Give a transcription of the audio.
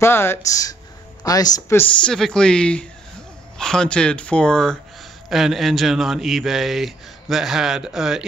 But I specifically hunted for an engine on eBay that had an